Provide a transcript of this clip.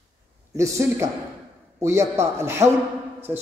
Le seul cas où il n'y a pas الحول, c'est.